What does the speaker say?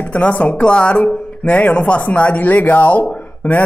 Transação. Claro, né? Eu não faço nada ilegal, né?